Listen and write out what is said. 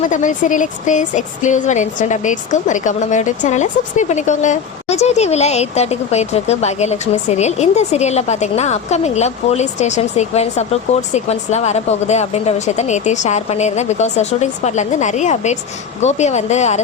Tamil serial express exclusive and instant அப்டேட்ஸ்க்கு மறக்காம நம்ம YouTube சேனலை சப்ஸ்கிரைப் பண்ணிக்கோங்க. விஜய் டிவியில் 8:30க்கு போயிட்டு இருக்கு பாக்யலட்சுமி சீரியல். இந்த சீரியலில் பார்த்தீங்கன்னா அப்கமிங்கில் police station sequence அப்புறம் கோர்ட் சீக்வன்ஸ்லாம் வரப்போகுது அப்படின்ற விஷயத்த நேற்றே ஷேர் பண்ணியிருந்தேன். Because shooting ஸ்பாட்லேருந்து நிறைய அப்டேட்ஸ் கோபியை வந்து அரெஸ்ட்.